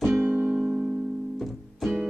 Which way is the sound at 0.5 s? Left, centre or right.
Centre.